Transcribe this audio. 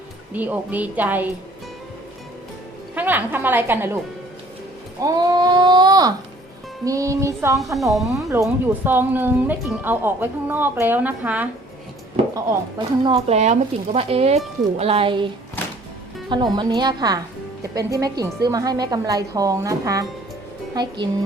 ดีอกดีใจ ข้างหลังทำอะไรกันนะลูก โอ้ มีซองขนมหลงอยู่ซองหนึ่งแม่กิ่งเอาออกไว้ข้างนอกแล้วนะคะ เอาออกไว้ข้างนอกแล้วแม่กิ่งก็ว่าเอ๊ะขู่อะไร ขนมอันนี้ค่ะ จะเป็นที่แม่กิ่งซื้อมาให้แม่กำไรทองนะคะ ให้กิน